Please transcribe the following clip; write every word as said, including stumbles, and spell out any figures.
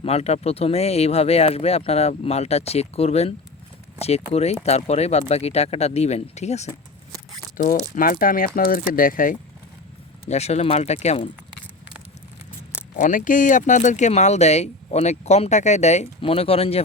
মালটা প্রথমে এইভাবে আসবে, আপনারা মালটা চেক করবেন, চেক করেই তারপরে বাদবাকি টাকাটা দিবেন, ঠিক আছে? তো মালটা আমি আপনাদেরকে দেখাই যে আসলে মালটা কেমন। অনেকেই আপনাদেরকে মাল দেয়, অনেক কম টাকায় দেয়, মনে করেন যে।